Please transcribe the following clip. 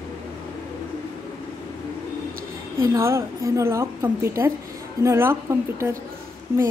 Analogue computer. Analogue computer में।